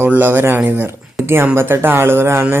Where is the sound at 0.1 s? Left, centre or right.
Right.